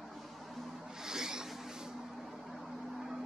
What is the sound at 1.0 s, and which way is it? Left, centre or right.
Zipper, centre.